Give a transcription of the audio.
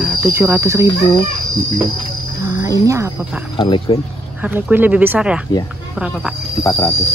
700.000. Nah, ini apa Pak? Harley Quinn. Harley Quinn lebih besar ya? Iya. Berapa Pak? 400.